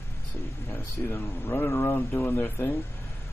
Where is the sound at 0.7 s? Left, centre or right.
Left.